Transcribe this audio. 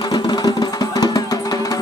(no speech)